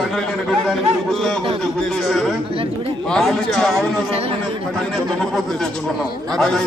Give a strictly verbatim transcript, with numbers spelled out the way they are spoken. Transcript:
లేని బిడ్డని మీరు గుద్దో గుద్దు గుద్దేశారు. పాలిచ్చే ఆవును వదులుకుని పన్నే దున్నపోతు తెచ్చుకున్నాం. అది.